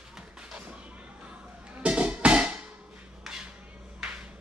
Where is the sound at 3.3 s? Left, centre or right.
Centre.